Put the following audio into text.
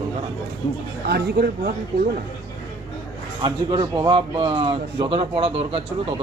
আরজিকরের প্রভাব কি পড়লো না? আরজিকরের প্রভাব যতটা পড়া দরকার ছিল ততটা।